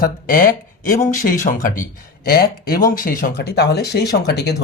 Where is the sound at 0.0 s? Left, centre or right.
Left.